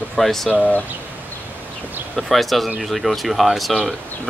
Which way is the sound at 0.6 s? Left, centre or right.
Left.